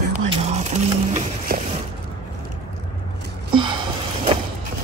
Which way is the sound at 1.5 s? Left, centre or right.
Right.